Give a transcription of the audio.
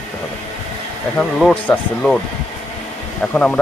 হবে। এখন লোডস আসছে, লোড। এখন আমরা।